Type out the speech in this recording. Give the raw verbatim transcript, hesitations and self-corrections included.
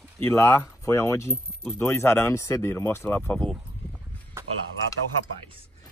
E lá foi aonde os dois arames cederam. Mostra lá, por favor. Olha lá, lá tá o rapaz.